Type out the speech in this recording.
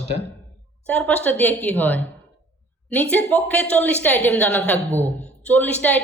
4-5টা দিয়ে কি হয়? নিচের পক্ষে 40টা আইটেম জানা থাকবো, 40টা।